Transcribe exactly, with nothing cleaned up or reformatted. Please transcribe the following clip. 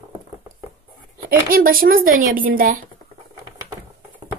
Öğretmenim başımız dönüyor bizim de.